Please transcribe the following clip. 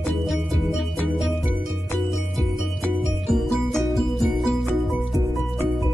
(no speech)